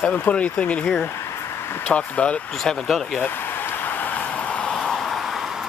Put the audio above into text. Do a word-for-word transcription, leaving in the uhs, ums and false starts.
Haven't put anything in here. We talked about it, just haven't done it yet.